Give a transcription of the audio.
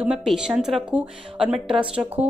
तो मैं पेशेंस रखूँ और मैं ट्रस्ट रखूँ।